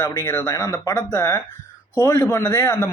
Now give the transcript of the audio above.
அப்படிங்கிறது தான். ஏன்னா அந்த படத்தை ஹோல்டு பண்ணதே அந்த.